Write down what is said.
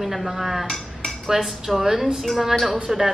Ng mga questions, yung mga nauso dati.